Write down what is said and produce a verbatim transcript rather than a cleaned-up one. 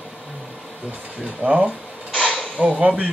Ja. Och Robby.